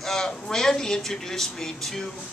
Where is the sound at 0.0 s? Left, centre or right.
Centre.